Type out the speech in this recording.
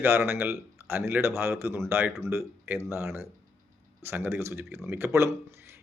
കാരണങ്ങൾ അനിലയുടെ ഭാഗത്തു നിന്നുണ്ടായിട്ടുണ്ട് എന്നാണ് സംഗതികൾ സൂചിപ്പിക്കുന്നത്. മിക്കപ്പോഴും.